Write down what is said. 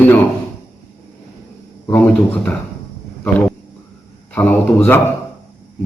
No romwi tubukha ta. Tabuk thana o tubujak.